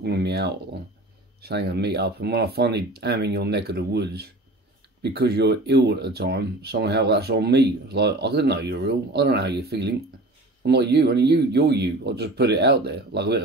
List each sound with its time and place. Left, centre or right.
0.0 s speech: right